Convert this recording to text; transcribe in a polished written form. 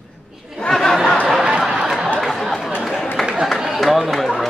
It's on the way, bro.